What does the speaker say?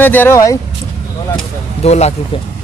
दे रहे हो भाई? 2 लाख रुपए।